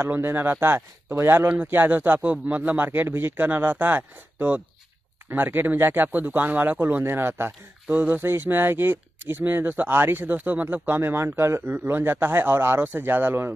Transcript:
Loan देना रहता है। तो बाजार लोन में क्या है दोस्तों, आपको मतलब मार्केट विजिट करना रहता है, तो मार्केट में जाके आपको दुकान वाला को लोन देना रहता है। तो दोस्तों इसमें है कि इसमें दोस्तों आरई से दोस्तों मतलब कम अमाउंट का लोन जाता है और आरओ से ज़्यादा लोन।